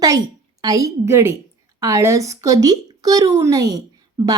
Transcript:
ताई, आई गडे, आळस कधी करू नये.